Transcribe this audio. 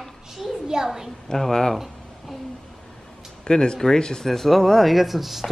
She's yelling. Oh wow. And goodness graciousness. Oh wow, you got some.